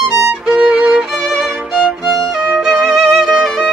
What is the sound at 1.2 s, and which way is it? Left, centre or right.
Violin, centre.